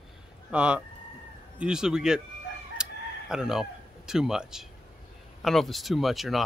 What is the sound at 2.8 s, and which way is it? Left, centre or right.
Crowing, centre.